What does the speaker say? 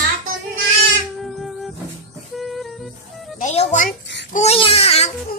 Ito na. Do you want, Kuya?